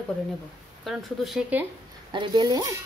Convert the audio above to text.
করে নেব, কারণ শুধু সেকে আর বেলে।